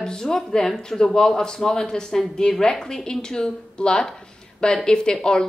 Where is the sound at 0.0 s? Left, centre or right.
Centre.